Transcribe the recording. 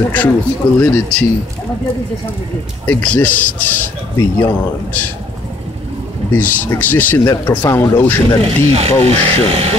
The truth, validity exists beyond, exists in that profound ocean, that deep ocean.